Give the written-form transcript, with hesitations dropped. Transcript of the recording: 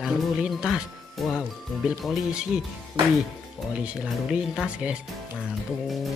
Lalu lintas. Wow, mobil polisi. Wih, polisi lalu lintas guys. Mantul.